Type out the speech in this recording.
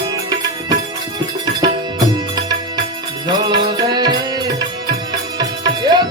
જળ રે.